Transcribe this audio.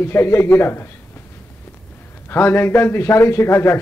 İçeriye giremez. Hanenden dışarı çıkacak.